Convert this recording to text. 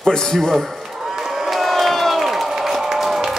Спасибо.